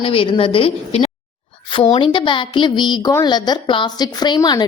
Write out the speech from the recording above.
വരുന്നത്. പിന്നെ ഫോണിന്റെ ബാക്കിൽ വീഗോൺ leather plastic frame ആണ്.